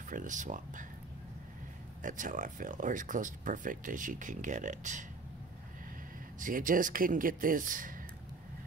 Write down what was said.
For the swap. That's how I feel. Or as close to perfect as you can get it. See, I just couldn't get this.